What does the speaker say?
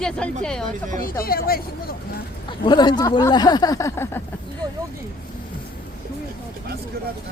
이제 설치해요. 조금 이따. 뭐라는지 몰라. 이거 여기. 마스크라도.